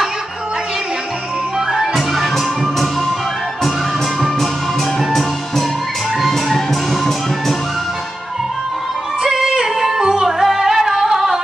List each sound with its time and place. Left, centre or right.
2.0 s music: centre
9.2 s music: centre